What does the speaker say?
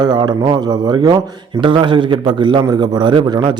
ஆடணும். ஸோ அது வரைக்கும் இன்டர்நேஷ்னல் கிரிக்கெட் பக்கம் இல்லாமல் இருக்க போகிறாரு. பட் ஆனால்